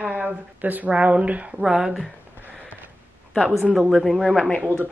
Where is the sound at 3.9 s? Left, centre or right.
Centre.